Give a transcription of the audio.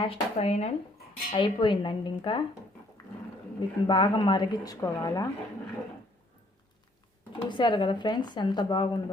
Last final అయిపోయిందండి. ఇంకా వీటిని బాగా మరిగించుకోవాలా. చూసారు కదా ఫ్రెండ్స్ ఎంత బాగుందో.